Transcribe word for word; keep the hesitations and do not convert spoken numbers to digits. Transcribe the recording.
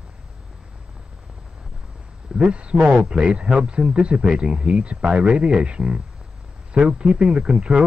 This small plate helps in dissipating heat by radiation, so keeping the control.